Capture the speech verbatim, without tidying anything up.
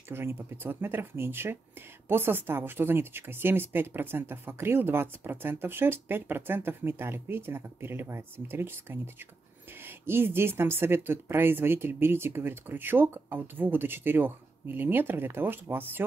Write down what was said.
Уже не по пятьсот метров, меньше. По составу, что за ниточка? семьдесят пять процентов акрил, двадцать процентов шерсть, пять процентов металлик. Видите, она как переливается, металлическая ниточка. И здесь нам советует производитель, берите, говорит, крючок от двух до четырёх миллиметров, для того, чтобы у вас все